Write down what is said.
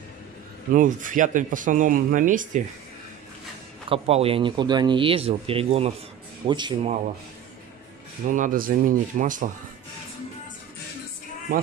Ну, я-то в основном на месте копал, я никуда не ездил, перегонов очень мало. Но надо заменить масло.